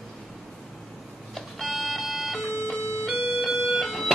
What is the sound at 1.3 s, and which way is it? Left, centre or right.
Music, centre.